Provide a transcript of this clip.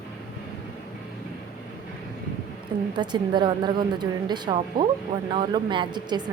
ఎంత చిందర వందరగా ఉందో చూడండి షాపు. 1 అవర్లో మ్యాజిక్ చేసిన.